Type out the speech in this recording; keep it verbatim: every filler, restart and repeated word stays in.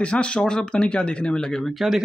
Shorts पता नहीं क्या देखने में लगे हुए हैं, क्या देख।